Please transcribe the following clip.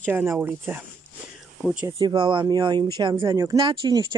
Chciała na ulicę uciec i woła mi, o, i musiałam za nią gnać i nie chciała.